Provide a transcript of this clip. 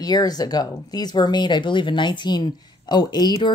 Years ago. These were made, I believe, in 1908 or